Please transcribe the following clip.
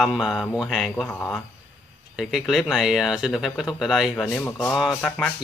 Mà mua hàng của họ. Thì cái clip này xin được phép kết thúc tại đây, và nếu mà có thắc mắc.